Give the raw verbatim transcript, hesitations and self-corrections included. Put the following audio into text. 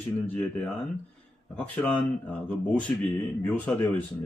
계시는지에 대한 확실한 그 모습이 묘사되어 있습니다.